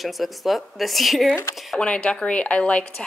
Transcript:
Looks look this year. When I decorate, I like to